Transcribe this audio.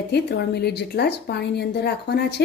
2થી 3 minute જેટલા જ પાણીની અંદર રાખવાના છે.